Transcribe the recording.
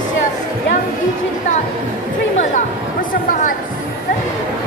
Yang dicintai, terimalah persembahan.